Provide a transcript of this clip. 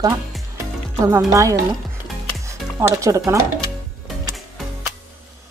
ഇത് നന്നായി ഒന്ന് ഉടച്ചെടുക്കണം.